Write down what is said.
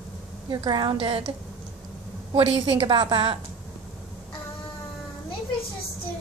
You're grounded. What do you think about that? Maybe just do.